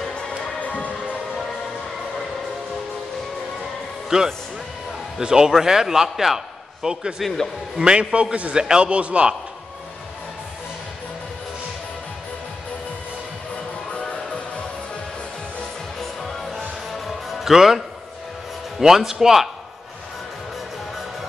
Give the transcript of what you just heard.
Good. This overhead locked out. Focusing, the main focus is the elbows locked. Good. One squat.